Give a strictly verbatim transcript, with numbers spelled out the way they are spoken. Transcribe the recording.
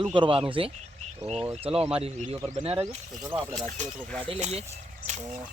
ચાલુ કરવાનું છે. તો ચલો, અમારી વિડીયો પર બન્યા રહેજો. તો ચલો, આપણે રાજગીરો થોડોક વાટી લઈએ. તો.